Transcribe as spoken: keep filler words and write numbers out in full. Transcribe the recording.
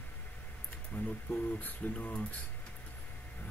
My notebooks, Linux.